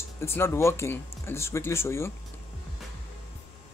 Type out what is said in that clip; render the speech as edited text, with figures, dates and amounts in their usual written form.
It's not working. I'll just quickly show you.